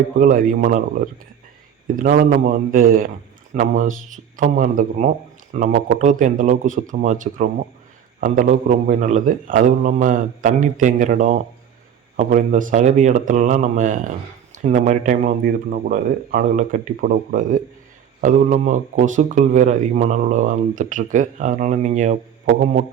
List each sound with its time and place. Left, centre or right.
0.2 s speech: right